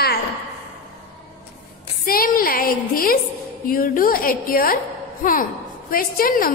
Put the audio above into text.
R. Same like this you do at your home. Question number.